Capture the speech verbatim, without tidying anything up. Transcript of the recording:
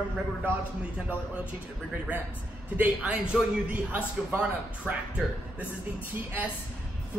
Red Border Dodge, home of the ten dollar oil change and rig ready Rams. Today I am showing you the Husqvarna tractor. This is the T S.